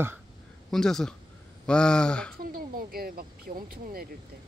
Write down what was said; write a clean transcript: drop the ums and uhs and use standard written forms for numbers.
혼자서. 와. 막 천둥번개 막 비 엄청 내릴 때.